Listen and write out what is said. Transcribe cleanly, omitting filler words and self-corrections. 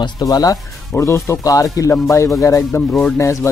मस्त वाला। और दोस्तों कार की लंबाई वगैरह एकदम ब्रॉडनेस।